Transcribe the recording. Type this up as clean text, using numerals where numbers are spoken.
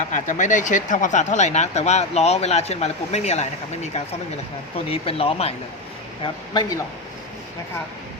อาจจะไม่ได้เช็ดทำความสะอาดเท่าไหร่นะแต่ว่าล้อเวลาเช็ดมาแล้วปุ๊บไม่มีอะไรนะครับ ไม่มีการซ่อมไม่มีอะไรทั้งนั้นตัวนี้เป็นล้อใหม่เลยนะครับ ไม่มีหลอก นะครับ